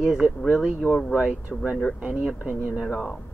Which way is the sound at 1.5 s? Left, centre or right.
Centre.